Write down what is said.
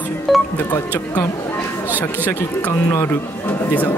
だから若干シャキシャキ感のあるデザート。